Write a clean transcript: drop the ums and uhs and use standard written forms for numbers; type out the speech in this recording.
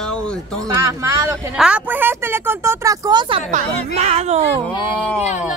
De todo. Pasmado, que no. Ah, pues este le contó otra cosa, pasmado. No.